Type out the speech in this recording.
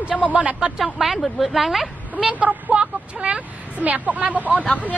អញ្ចឹងបងបងដែលគាត់ចង់បានវឺតវឺតឡើងណាមានគ្រប់ពណ៌គ្រប់ឆ្នាំសម្រាប់ពុកម៉ែបងប្អូនទាំងអស់គ្នា។